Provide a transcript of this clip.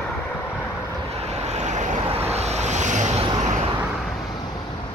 (no speech)